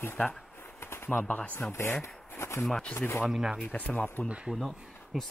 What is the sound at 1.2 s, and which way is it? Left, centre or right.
Speech, left.